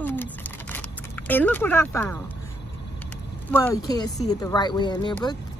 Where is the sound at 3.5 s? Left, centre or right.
Centre.